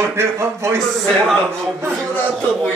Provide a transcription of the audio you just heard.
れはボイス。空飛ぶ。